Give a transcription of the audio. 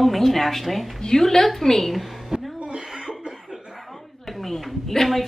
Mean, Ashley. You look mean. No, I always look mean. Even my